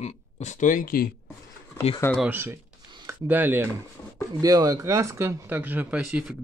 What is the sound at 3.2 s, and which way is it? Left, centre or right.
Speech, right.